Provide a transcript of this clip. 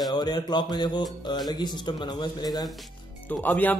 और यार क्लॉक में देखो अलग ही सिस्टम बना हुआ है, इसमें देखा है। तो अब यहाँ।